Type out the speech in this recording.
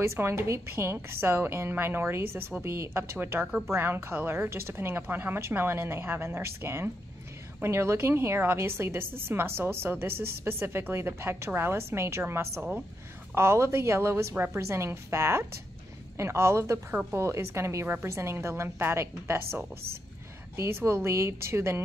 Always going to be pink, so in minorities this will be up to a darker brown color, just depending upon how much melanin they have in their skin. When you're looking here, obviously this is muscle, so this is specifically the pectoralis major muscle. All of the yellow is representing fat, and all of the purple is going to be representing the lymphatic vessels. These will lead to the